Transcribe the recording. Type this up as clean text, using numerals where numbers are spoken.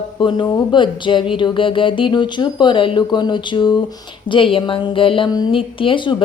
పును బొజ్జ విరుగగ దినుచు పొరలు కొనుచు. జయమంగళం నిత్య శుభ.